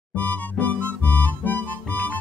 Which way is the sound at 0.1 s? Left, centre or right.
Left.